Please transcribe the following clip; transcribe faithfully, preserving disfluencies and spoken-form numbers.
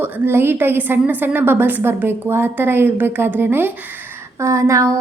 ಲೈಟಾಗಿ ಸಣ್ಣ ಸಣ್ಣ ಬಬಲ್ಸ್ ಬರಬೇಕು. ಆ ಥರ ಇರಬೇಕಾದ್ರೇ ನಾವು.